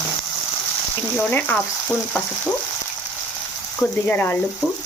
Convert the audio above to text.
దీంట్లోనే half spoon పసుపు, కొద్దిగా రాళ్ళుప్పు.